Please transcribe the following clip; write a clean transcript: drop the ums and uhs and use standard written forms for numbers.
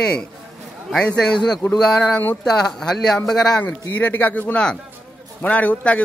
අහිංසක මිනිසුන්ගේ කුඩු ගාන නම් හුත්තා හල්ලි හම්බ කරාන් කීර ටිකක් විකුණාන් මොනාරි හුත්තාගේ.